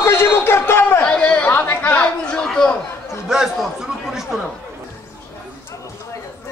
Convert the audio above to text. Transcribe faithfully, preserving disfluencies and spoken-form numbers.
Покажи му картон, бе! Дай му жълто! Чудесно, абсолютно нищо няма.